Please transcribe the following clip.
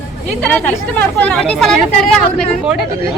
ಈ ತರ ಇಷ್ಟು ಮಾಡ್ಕೊಂಡು ಗೋಡೆ.